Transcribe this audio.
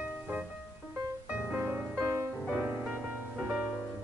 (no speech)